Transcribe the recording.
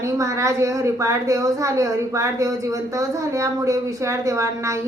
आणि महाराज हे हरिपाठ देव झाले. हरिपाठ देव जिवंत झाल्यामुळे विशाळ देवांनाही.